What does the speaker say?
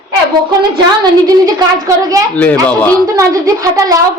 এ বকনে যাও না, নিজে নিজে কাজ করো গে। লে বাবা। দিন তো নজর দিয়ে ফাটা লাও।